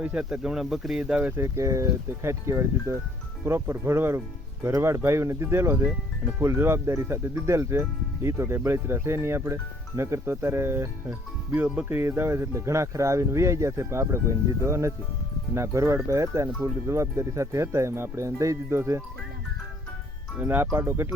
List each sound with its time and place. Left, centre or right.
0.0 s speech: centre
1.4 s speech: right
20.4 s speech: right
20.7 s speech: right